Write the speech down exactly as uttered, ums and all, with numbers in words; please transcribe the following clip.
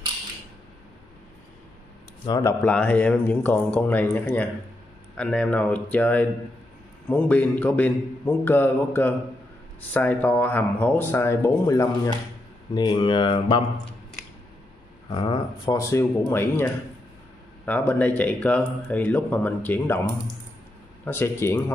Nó đọc lại thì em vẫn còn con này nha cả nhà. Anh em nào chơi muốn pin có pin, muốn cơ có cơ. Size to hầm hố size bốn mươi lăm nha, niềng băm. Đó, for siêu của Mỹ nha. Đó, bên đây chạy cơ thì lúc mà mình chuyển động nó sẽ chuyển.